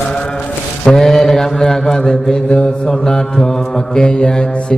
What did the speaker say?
ကဲ ဒကာမဒကာခွါသ့ ပၩသိၩ ဆိၪနၩထီၪမကဲယဲၫ